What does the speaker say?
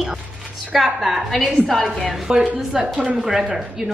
Scrap that. I need to start again. But it looks like Conor McGregor, you know.